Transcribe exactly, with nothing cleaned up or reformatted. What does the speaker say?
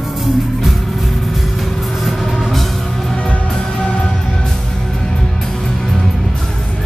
(no speech)